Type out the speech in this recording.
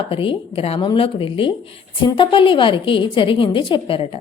కాపరి గ్రామంలోకి వెళ్ళి చింతపల్లి వారికి జరిగింది చెప్పారట.